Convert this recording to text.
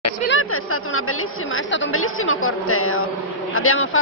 La sfilata è stato un bellissimo corteo. Abbiamo fatto